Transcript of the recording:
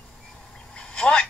What?